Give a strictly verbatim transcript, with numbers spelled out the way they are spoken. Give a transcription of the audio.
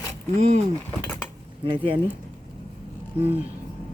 อืม อะไรที่อันนี้ อืม